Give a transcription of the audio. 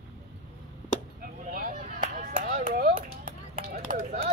Nice side, bro.